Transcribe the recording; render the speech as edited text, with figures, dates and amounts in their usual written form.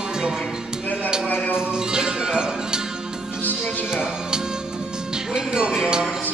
We're going. Bend that right elbow, lift it up, just stretch it out. Windmill the arms.